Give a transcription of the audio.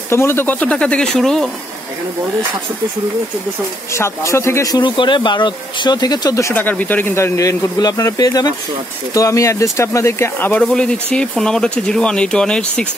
তো মূলত কত টাকা থেকে শুরু? এখানে বড়দের 700 থেকে শুরু করে 1400, 700 থেকে শুরু করে 1200 থেকে 1400 টাকার ভিতরে কিন্তু রেনকোটগুলো আপনারা পেয়ে যাবেন। তো আমি অ্যাড্রেসটা আপনাদেরকে আবারও বলে দিচ্ছি। ফোন নাম্বারটা হচ্ছে 01818।